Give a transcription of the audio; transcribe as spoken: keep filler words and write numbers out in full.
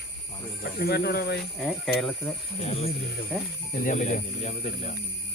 ഏ കേരളത്തിലെ നെല്ലിയാമ്പതി.